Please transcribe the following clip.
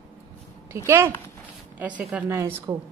ठीक है, ऐसे करना है इसको।